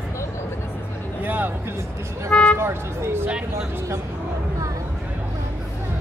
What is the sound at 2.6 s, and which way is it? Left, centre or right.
Speech, right.